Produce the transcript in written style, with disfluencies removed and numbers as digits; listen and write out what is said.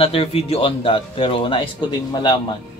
Another video on that, pero nais ko din malaman.